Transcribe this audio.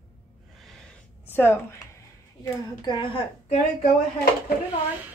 So you're gonna go ahead and put it on.